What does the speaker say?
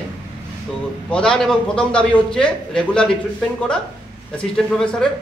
তো প্রধান এবং প্রথম দাবি হচ্ছে রেগুলার রিক্রুটমেন্ট করা অ্যাসিস্ট্যান্ট প্রফেসরের।